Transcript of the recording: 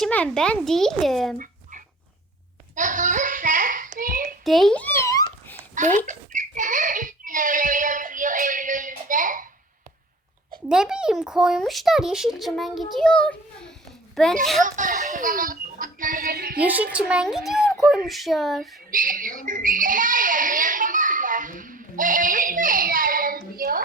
Çimen ben değilim. Ya Duru sensin. Değilim. Değil. Neden ismin öyle yazıyor evin önünde? Ne bileyim, koymuşlar, yeşil çimen gidiyor. Ben yeşil çimen gidiyor koymuşlar. Ela yazıyor, tamam mı? Evin de Ela yazıyor.